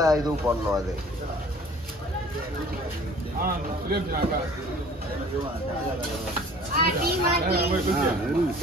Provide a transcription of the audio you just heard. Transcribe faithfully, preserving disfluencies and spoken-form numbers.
இது பண்ணணும் அது. ஆ, சொல்லியாச்சு அக்கா. ஆ.